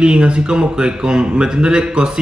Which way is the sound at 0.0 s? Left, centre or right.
Right.